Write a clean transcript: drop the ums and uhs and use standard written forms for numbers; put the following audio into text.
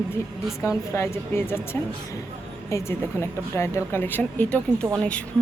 Discount প্রাইজে পেয়ে যাচ্ছেন। এই যে দেখুন একটা ব্রাইডাল কালেকশন, এটাও কিন্তু অনেক।